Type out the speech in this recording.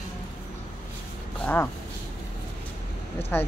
Wow.